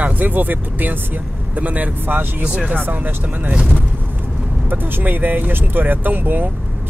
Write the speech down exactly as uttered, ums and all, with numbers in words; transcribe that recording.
Desenvolver potência da maneira que faz e a Isso é rotação desta maneira. Para teres uma ideia, este motor é tão bom.